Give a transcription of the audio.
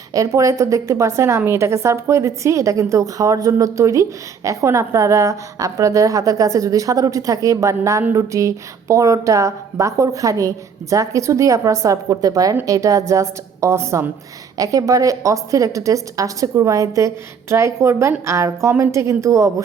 এরপরে তো দেখতে পাচ্ছেন আমি এটাকে সার্ভ করে দিচ্ছি। এটা কিন্তু খাওয়ার জন্য তৈরি। এখন আপনারা আপনাদের হাতের কাছে যদি সাদা রুটি থাকে বা নান রুটি, পরোটা, বাকরখানি, যা কিছু দিয়ে আপনারা সার্ভ করতে পারেন। এটা জাস্ট অসাম, একেবারে অস্থির একটা টেস্ট আসছে কুরবানিতে। ট্রাই করবেন আর কমেন্টে কিন্তু অবশ্যই।